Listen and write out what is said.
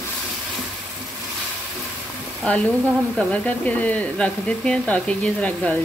आलूओं को हम कवर करके रख देते हैं ताकि ये ज़रा गल।